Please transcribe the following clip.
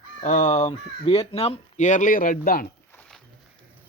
Vietnam yearly റെഡാണ്.